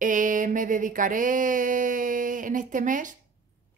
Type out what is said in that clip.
Me dedicaré en este mes.